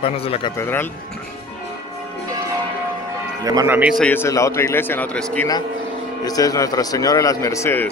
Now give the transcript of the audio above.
Campanas de la catedral. Llamando a misa, y esta es la otra iglesia en la otra esquina. Esta es Nuestra Señora de las Mercedes.